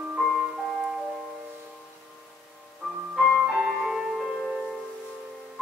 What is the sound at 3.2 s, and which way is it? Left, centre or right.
Music, centre.